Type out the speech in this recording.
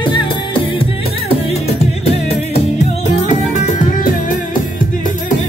Diley, diley, diley, yar, diley, diley.